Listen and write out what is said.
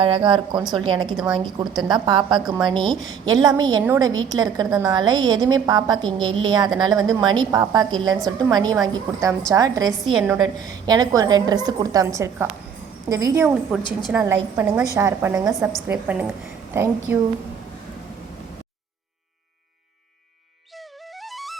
அழகாக இருக்கும்னு சொல்லிட்டு எனக்கு இது வாங்கி கொடுத்துருந்தா. பாப்பாவுக்கு மணி எல்லாமே என்னோடய வீட்டில் இருக்கிறதுனால எதுவுமே பாப்பாவுக்கு இங்கே இல்லையா, அதனால் வந்து மணி பாப்பாவுக்கு இல்லைன்னு சொல்லிட்டு மணி வாங்கி கொடுத்து அமிச்சா. ட்ரெஸ்ஸு எனக்கு ஒரு ட்ரெஸ்ஸு கொடுத்து அமிச்சிருக்கா. இந்த வீடியோ உங்களுக்கு பிடிச்சிருந்துச்சுன்னா லைக் பண்ணுங்கள், ஷேர் பண்ணுங்கள், சப்ஸ்கிரைப் பண்ணுங்கள். Thank you.